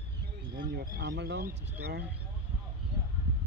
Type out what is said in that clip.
And then you have Ameland is there.